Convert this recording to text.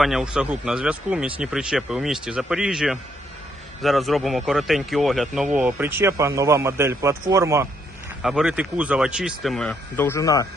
Компанія «Урса Груп» на зв'язку, міцні причепи у місті Запоріжжі. Зараз зробимо коротенький огляд нового причепа, нова модель платформа, габарити кузова чистими, довжина.